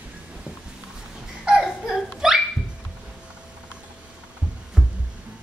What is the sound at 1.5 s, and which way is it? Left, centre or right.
Laughter, centre.